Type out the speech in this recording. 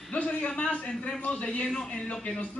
No se diga más, entremos de lleno en lo que nos